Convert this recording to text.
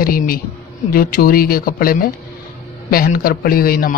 तहरीमी, जो चोरी के कपड़े में पहन कर पढ़ी गई नमाज।